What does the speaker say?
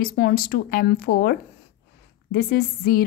Corresponds to M4. This is 0.